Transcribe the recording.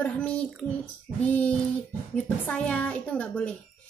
Silaturahmi di YouTube saya, itu nggak boleh.